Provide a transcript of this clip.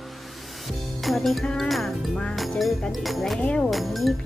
สวัสดีค่ะ มาเจอกันอีกแล้ววันนี้